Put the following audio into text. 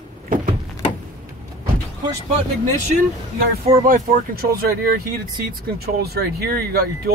Push button ignition. You got your 4x4 controls right here, heated seats controls right here. You got your dual